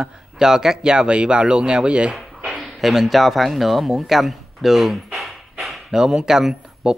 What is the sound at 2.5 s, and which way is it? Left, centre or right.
Speech, centre.